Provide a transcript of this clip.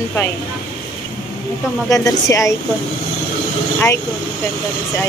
5. Ito maganda si Icon. Icon, maganda rin si